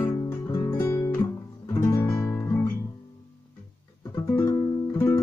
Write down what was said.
(no speech)